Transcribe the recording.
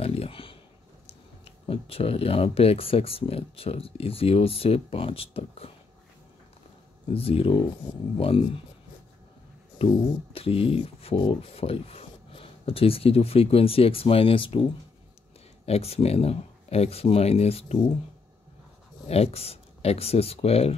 लिया। अच्छा, यहाँ पे एक्स एक्स में, अच्छा 0 से 5 तक, 0 1 2 3 4 5। अच्छा, इसकी जो frequency x minus 2 x में है ना, x minus 2 x x square।